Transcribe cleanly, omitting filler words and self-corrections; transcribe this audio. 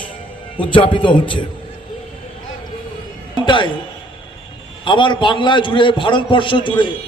উদযাপিত হচ্ছে। তাই আবার বাংলা জুড়ে, ভারতবর্ষ জুড়ে।